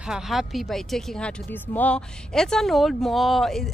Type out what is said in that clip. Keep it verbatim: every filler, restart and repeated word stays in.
Her happy by taking her to this mall. It's an old mall.